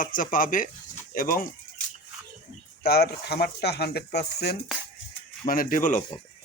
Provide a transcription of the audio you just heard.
বাচ্চা পাবে এবং তার খামারটা 100% মানে ডেভেলপ হবে।